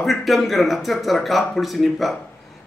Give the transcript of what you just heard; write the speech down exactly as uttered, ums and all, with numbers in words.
அவிட்டம்ங்கிற நட்சத்திர கால் பிடிச்சி நிற்பார்.